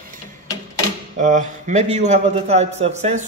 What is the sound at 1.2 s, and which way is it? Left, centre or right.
Speech, right.